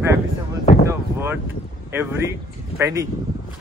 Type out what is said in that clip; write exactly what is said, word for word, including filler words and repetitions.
मैं भी से बोल सकता हूँ, worth every penny.